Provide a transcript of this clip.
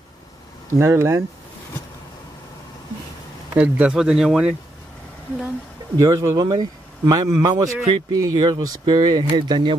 Another land. That's what Danielle wanted. Land. Yours was what, Mary? Mine was Spirit. Creepy. Yours was Spirit, and his Danielle.